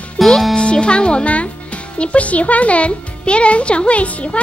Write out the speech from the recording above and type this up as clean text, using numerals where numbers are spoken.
你喜欢我吗？你不喜欢人，别人怎会喜欢？